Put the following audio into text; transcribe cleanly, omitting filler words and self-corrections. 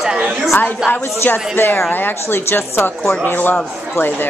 I was just there. I actually just saw Courtney Love play there.